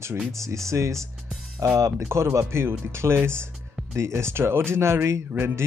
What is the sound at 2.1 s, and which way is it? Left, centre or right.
Speech, right.